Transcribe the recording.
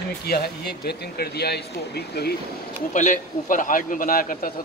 में किया है, ये बेहतरीन कर दिया है इसको। अभी कभी वो पहले ऊपर हाइट में बनाया करता था।